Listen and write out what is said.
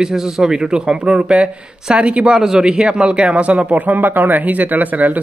বিচাৰিছোঁ। চ' ভিডিঅ'টো সম্পূৰ্ণৰূপে চাই থাকিব আৰু যদিহে আপোনালোকে আমাজনৰ প্ৰথমবাৰ কাৰণে আহিছে, তেতিয়াহ'লে চেনেলটো